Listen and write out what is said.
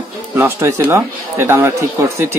নষ্ট হয়েছিল, এটা আমরা ঠিক করছি।